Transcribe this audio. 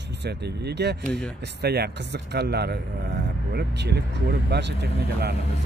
Xususiyatiga ega. Ega. Istagan qiziqqanlari bo'lib kelib ko'rib, barcha texnikalarimizni.